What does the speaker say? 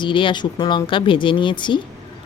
জিরে আর শুকনো লঙ্কা ভেজে নিয়েছি।